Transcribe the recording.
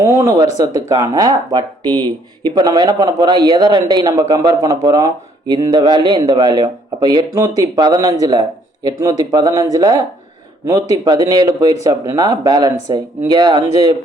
3 வருஷத்துக்கான வட்டி. இப்போ நம்ம என்ன பண்ண போகிறோம்? எதை ரெண்டையும் நம்ம கம்பேர் பண்ண போகிறோம்? இந்த வேல்யூ, இந்த வேல்யூ. அப்போ 815இல் 117 போயிடுச்சு அப்படின்னா பேலன்ஸு இங்கே 5.